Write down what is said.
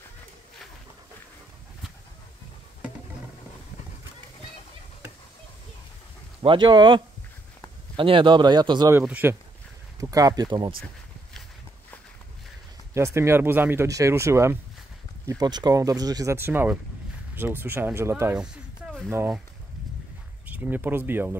Władzio! A nie, dobra, ja to zrobię, bo tu kapie to mocno. Ja z tymi arbuzami to dzisiaj ruszyłem i pod szkołą dobrze, że się zatrzymałem, że usłyszałem, że latają. No, przecież by mnie porozbijał.